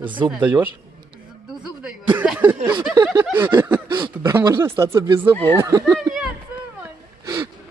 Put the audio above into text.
Зуб даешь? Зуб даю. Тогда можно остаться без зубов. Да нет, все нормально.